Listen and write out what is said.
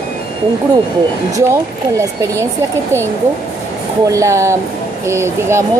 Un grupo, yo con la experiencia que tengo, con la, digamos,